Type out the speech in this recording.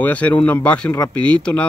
Voy a hacer un unboxing rapidito, nada.